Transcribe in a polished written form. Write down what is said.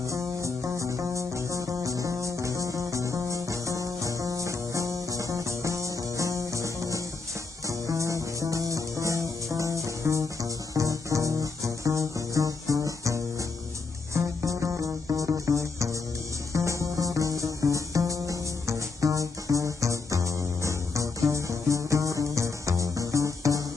(no speech)